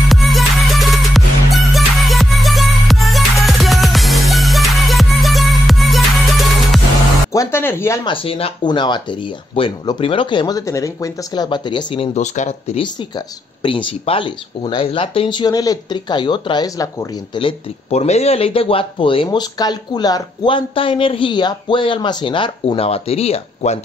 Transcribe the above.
¿Cuánta energía almacena una batería? Bueno, lo primero que debemos de tener en cuenta es que las baterías tienen dos características principales. Una es la tensión eléctrica y otra es la corriente eléctrica. Por medio de ley de Watt podemos calcular cuánta energía puede almacenar una batería. ¿Cuánta